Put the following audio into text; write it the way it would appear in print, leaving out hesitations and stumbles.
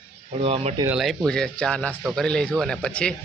થોડું આ મટીરિયલ આપ્યું છે, ચા નાસ્તો કરી લઈશું અને પછી.